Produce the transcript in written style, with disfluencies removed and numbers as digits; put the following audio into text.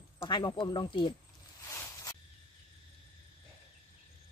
បង្ហាញបងប្អូនម្ដងទៀត។